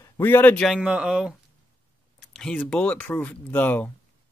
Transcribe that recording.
We got a Jangmo-O. He's bulletproof, though.